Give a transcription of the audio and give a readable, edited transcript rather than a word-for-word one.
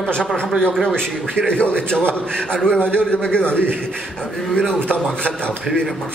Pasado, por ejemplo, yo creo que si hubiera ido de chaval a Nueva York, yo me quedo allí. A mí me hubiera gustado Manhattan, vivir en Manhattan.